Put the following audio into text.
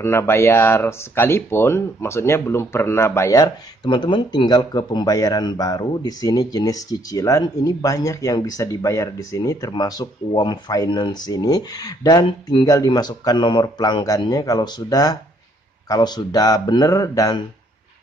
Pernah bayar sekalipun, maksudnya belum pernah bayar, teman-teman tinggal ke pembayaran baru. Di sini jenis cicilan, ini banyak yang bisa dibayar di sini, termasuk Uang Finance ini, dan tinggal dimasukkan nomor pelanggannya kalau sudah benar dan.